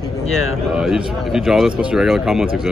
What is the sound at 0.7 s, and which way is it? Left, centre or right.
Speech, centre.